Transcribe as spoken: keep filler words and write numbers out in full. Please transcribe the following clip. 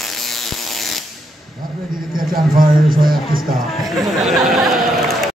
About ready to catch on fire, so I have to stop.